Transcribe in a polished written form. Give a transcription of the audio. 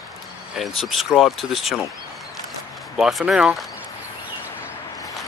And subscribe to this channel. Bye for now.